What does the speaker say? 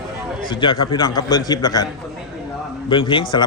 สุดยอดครับพี่น้องครับเบิ้งคลิปแล้วกัน เบิ้งเพลงสลับ